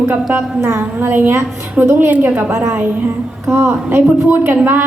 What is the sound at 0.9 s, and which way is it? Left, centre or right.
A woman's voice, right.